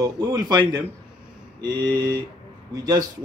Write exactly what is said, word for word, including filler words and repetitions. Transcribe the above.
We will find them. Uh, we just.